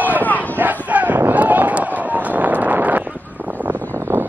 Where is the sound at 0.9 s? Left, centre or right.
Right.